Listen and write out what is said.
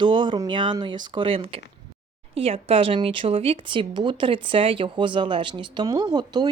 До рум'яної скоринки. Як каже мій чоловік, ці бутери – це його залежність, тому готую.